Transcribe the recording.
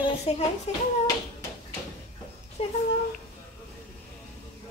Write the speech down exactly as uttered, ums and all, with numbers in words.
Say hi, say hello. Say hello.